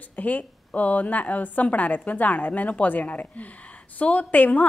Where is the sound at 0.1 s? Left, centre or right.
Left.